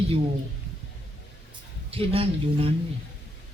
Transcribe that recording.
อยู่ ที่นั่งอยู่นั้นเนี่ย